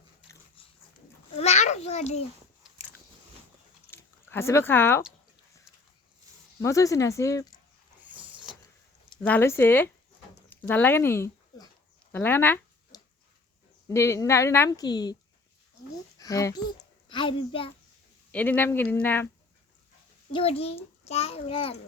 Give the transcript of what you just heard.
হাসিবা খাও, মজা হয়েছে না? হাসিব, জাল হয়েছে? জাল লাগেনি? জাল লাগে না? নাম কি? হ্যাঁ, এর নাম কি? এর নাম? যদি।